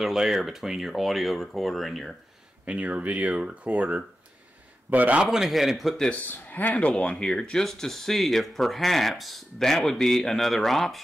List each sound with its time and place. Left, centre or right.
0.0 s speech: centre
2.6 s a man's voice: centre
5.2 s speech: centre
6.0 s speech: centre